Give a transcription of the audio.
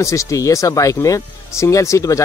60 ये सब बाइक में सिंगल सीट।